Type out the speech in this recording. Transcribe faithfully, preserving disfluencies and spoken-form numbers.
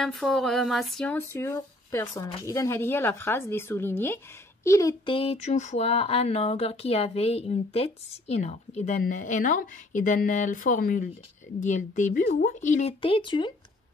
Information sur personnage. إذا هذه هي la phrase اللي soulignée. Il était une fois un ogre qui avait une tête énorme. إذا énorme. إذا ال formule ديال ال début هو il était une.